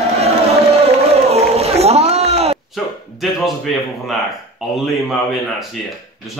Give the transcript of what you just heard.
Zo, dit was het weer voor vandaag. Alleen maar winnaars hier. Dus.